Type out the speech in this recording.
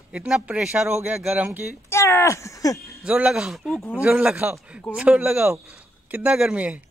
इतना प्रेशर हो गया गरम की। जोर लगाओ, जोर लगाओ, जोर लगाओ। कितना गर्मी है?